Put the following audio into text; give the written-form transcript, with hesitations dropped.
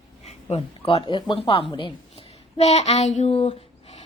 เพิ่นกอดเอิกเบิ่งพร้อมหมดเด้ Where are you?